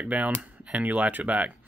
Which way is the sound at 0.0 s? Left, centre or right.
Right.